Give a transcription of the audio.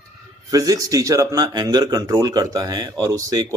Physics teacher अपना anger control करता है और उससे।